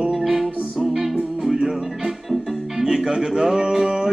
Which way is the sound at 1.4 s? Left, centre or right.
Right.